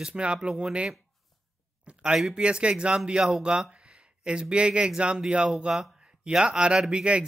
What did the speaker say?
जिसमें आप लोगों ने IBPS का एग्ज़ाम दिया होगा, SBI का एग्ज़ाम दिया होगा या RRB का।